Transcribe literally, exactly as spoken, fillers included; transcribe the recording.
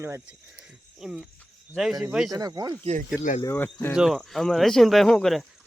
વાત છે. એમ જઈશી પૈસા. તને કોણ કે કેટલા લેવાના? જો અમારે અશ્વિનભાઈ શું કરે?